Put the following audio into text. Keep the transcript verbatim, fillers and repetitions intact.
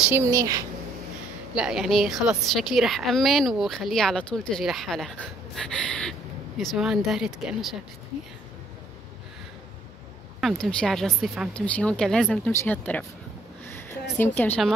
شي منيح. لا يعني خلص شكلي رح أمن وخليها على طول تجي لحالها. يا جماعة اندارت كأنه شافتني. عم تمشي على الرصيف، عم تمشي هون، كان لازم تمشي هالطرف بس يمكن مشان ما.